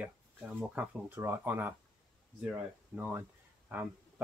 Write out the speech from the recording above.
More comfortable to ride on a 09.